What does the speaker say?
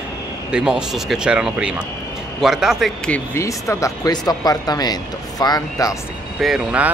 Dei Mossos che c'erano prima. Guardate che vista da questo appartamento, fantastico. Per un anno.